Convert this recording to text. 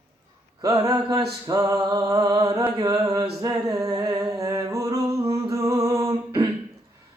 Kara kaş kara gözlere vuruldum.